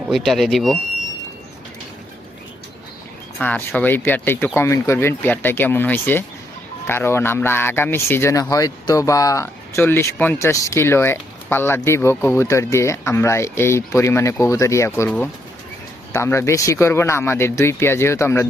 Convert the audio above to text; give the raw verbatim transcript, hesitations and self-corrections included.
ওইটারে দিব। আর সবাই পেয়ারটা একটু কমেন্ট করবেন পেয়ারটা কেমন হয়েছে, কারণ আমরা আগামী সিজনে হয়তো বা চল্লিশ পঞ্চাশ কিলো পাল্লা দিব কবুতর দিয়ে, আমরা এই পরিমাণে কবুতর ইয়া করব। তো আমরা বেশি করব না, আমাদের দুই পেয়ার যেহেতু আমরা।